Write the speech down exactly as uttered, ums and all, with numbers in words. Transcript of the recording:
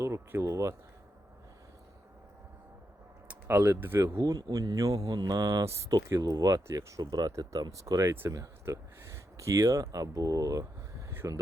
сорок кіловат. Але двигун у нього на сто кіловат, якщо брати там з корейцями, то Kia або Hyundai.